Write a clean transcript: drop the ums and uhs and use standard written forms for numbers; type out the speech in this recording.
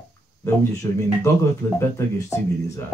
De úgy is, hogy mint dagadt lett beteg és civilizált.